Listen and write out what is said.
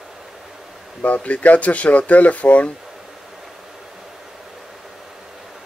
באפליקציה של הטלפון.